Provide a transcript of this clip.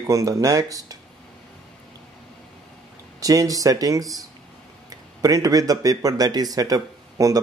Click on the next. Change settings. Print with the paper that is set up on the